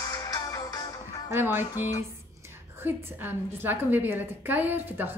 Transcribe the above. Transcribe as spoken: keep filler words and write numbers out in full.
Hallo maatjies. Goed, um, dis lekker om weer by julle te kuier. Vandag.